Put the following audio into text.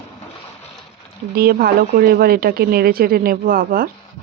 দিয়ে ভালো করে এবার এটাকে নেড়ে চেড়ে নেব আবার।